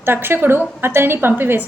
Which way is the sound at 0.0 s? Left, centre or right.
Right.